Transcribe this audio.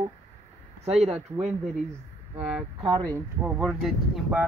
Say that when there is current or voltage imbalance.